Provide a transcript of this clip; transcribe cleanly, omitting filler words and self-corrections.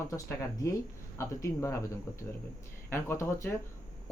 50 টাকা দিয়েই আপনি তিনবার আবেদন করতে পারবেন। এখন কথা হচ্ছে,